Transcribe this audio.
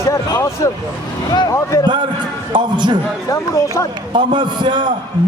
Sert Asım. Aferin. Berk Avcı. Sen vur Oğuzhan. Amasya.